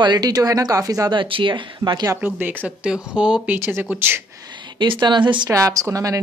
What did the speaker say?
Quality जो है ना काफ़ी ज़्यादा अच्छी है। बाकी आप लोग देख सकते हो पीछे से कुछ इस तरह से स्ट्रैप्स को ना मैंने।